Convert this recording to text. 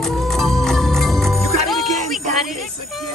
You got it again. We got it again.